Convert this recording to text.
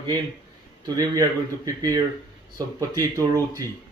Again, today we are going to prepare some potato roti.